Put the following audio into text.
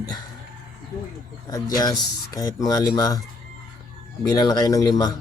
Adjust kahit mga lima. Bilang lang kayo ng lima.